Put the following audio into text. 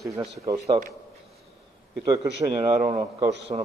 Iznese kao stav. I to je kršenje, naravno, kao što sam na